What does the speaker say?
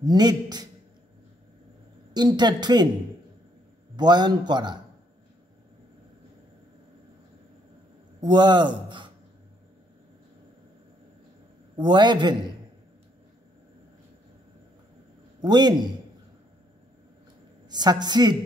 Knit, intertwine, বয়ন করা। Wove, woven, win, succeed.